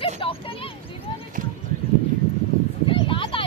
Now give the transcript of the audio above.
Doctor या engineer लिख लूं। मुझे याद आया।